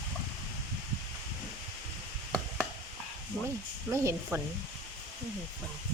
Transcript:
ไม่เห็นฝน ไม่เห็นฝน